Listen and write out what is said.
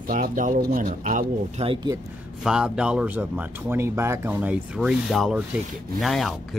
$5 winner. I will take it. $5 of my 20 back on a $3 ticket. Now, could